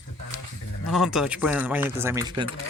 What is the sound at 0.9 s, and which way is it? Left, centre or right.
Speech, centre.